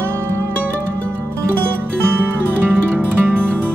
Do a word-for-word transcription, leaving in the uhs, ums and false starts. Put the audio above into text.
(no speech)